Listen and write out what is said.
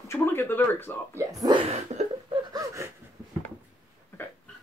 Do you want to get the lyrics up? Yes. Okay.